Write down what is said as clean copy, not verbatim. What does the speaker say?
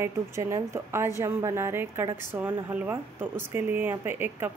YouTube channel. तो आज हम बना रहे कड़क सोहन हलवा। तो उसके लिए यहाँ पे 1 कप।